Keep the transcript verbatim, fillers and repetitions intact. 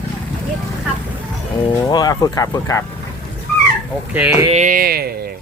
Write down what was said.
นี่ขับ โอ้เอาฝึกขับฝึกขับ โอเค